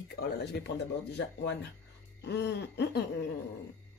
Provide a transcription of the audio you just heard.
Oh là là, je vais prendre d'abord déjà one.